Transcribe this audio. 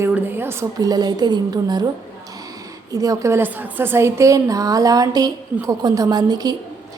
దేవుడి దయ. సో పిల్లలు అయితే తింటున్నారు. ఇది ఒకవేళ సక్సెస్ అయితే నాలాంటి ఇంకో కొంతమందికి.